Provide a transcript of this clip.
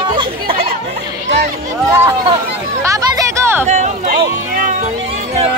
पापा देखो।